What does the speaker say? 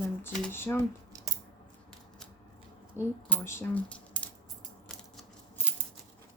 70 i 8.